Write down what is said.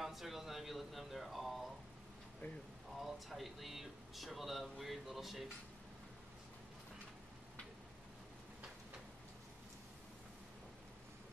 Circles now if you look at them, they're all tightly shriveled up, weird little shapes.